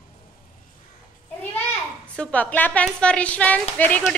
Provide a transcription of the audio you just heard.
River. Super. Clap hands for Rishwanth. Very good.